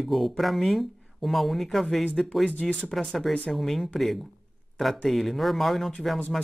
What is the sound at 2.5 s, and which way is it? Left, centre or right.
Speech, left.